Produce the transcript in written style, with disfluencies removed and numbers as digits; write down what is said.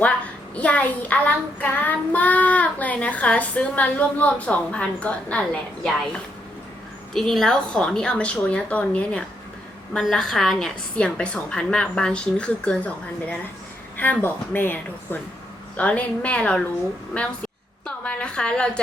ว่าใหญ่อลังการมากเลยนะคะ ซื้อมารวมๆ2,000 ก็นั่นแหละใหญ่ จริงๆแล้วของที่เอามาโชว์เนี้ยตอนนี้เนี่ย มันราคาเนี่ยเสี่ยงไป 2,000 มาก บางชิ้นคือเกิน 2,000 ไปแล้วนะ ห้ามบอกแม่นะทุกคนล้อเล่นแม่เรารู้แม่ต้องต่อมานะคะเราจะ